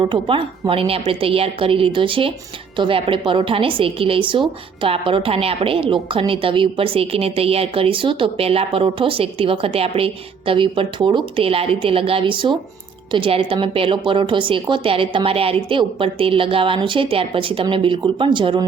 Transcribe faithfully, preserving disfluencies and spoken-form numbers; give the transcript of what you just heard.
પરોઠો પણ વણીને આપણે તૈયાર કરી લીધો છે. તો હવે આપણે પરોઠાને શેકી લઈશું. તો આ પરોઠાને આપણે લોખંડની તવી ઉપર શેકીને તૈયાર કરીશું. તો પહેલાં પરોઠો શેકતી વખતે આપણે તવી ઉપર થોડુંક તેલ આ રીતે લગાવીશું. તો જ્યારે તમે પહેલો પરોઠો શેકો ત્યારે તમારે આ રીતે ઉપર તેલ લગાવવાનું છે, ત્યાર પછી તમને બિલકુલ પણ જરૂર.